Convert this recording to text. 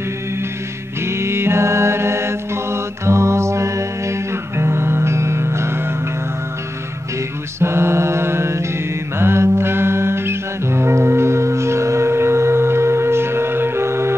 Il allait frottant ses deux mains et goussa du matin chagrin, chagrin, chagrin.